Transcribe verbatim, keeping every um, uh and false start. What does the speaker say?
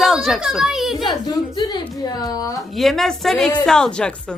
Alacaksın. Ya döktün hep ya. Yemezsen eksi alacaksın.